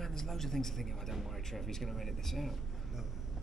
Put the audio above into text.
Man, there's loads of things to think about. Don't worry, Trevor, he's going to edit this out. No.